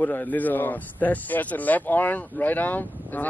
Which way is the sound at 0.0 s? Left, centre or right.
Left.